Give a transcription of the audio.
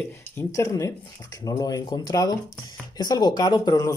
internet, porque no lo he encontrado. Es algo caro, pero nos